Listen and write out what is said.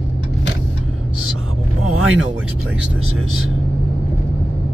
Sabo. Oh, I know which place this is.